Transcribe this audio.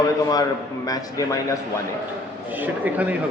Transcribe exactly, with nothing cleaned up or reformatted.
হবে তোমার match day minus ওয়ানে। সেটা এখানেই হবে।